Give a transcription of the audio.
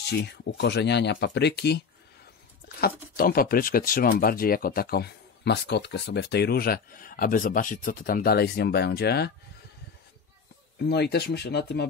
Ukorzeniania papryki, a tą papryczkę trzymam bardziej jako taką maskotkę sobie w tej rurze, aby zobaczyć, co to tam dalej z nią będzie. No i też myślę nad tym,